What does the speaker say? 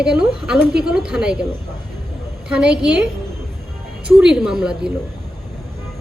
গেল আলম কি করলো, থানায় গেল। থানায় গিয়ে চুরির মামলা দিল।